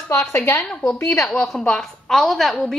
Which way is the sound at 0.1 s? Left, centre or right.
Left.